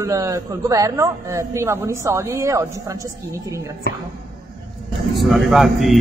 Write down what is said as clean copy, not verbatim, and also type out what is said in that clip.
Col governo, prima Bonisoli e oggi Franceschini, che ringraziamo. Sono arrivati